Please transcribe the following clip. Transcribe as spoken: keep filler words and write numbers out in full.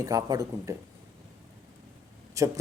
కాపాడుకుంటే. చెప్తూ.